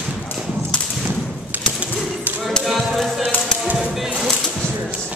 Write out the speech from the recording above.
Work, guys. Reset. 150.